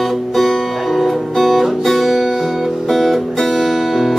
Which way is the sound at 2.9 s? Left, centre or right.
Centre.